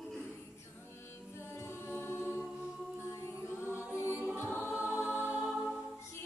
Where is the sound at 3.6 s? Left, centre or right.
Left.